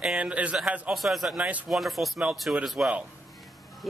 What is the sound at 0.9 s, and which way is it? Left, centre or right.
Speech, centre.